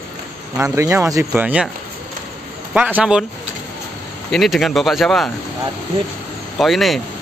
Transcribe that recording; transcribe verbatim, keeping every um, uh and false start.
Ngantrinya masih banyak. Pak, sampun. Ini dengan Bapak siapa? Adit. Kok ini?